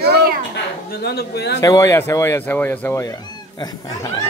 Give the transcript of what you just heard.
Cebolla, cebolla, cebolla, cebolla.